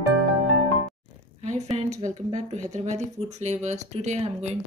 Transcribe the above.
Hi friends, welcome back to Hyderabadi Food Flavors. Today I am going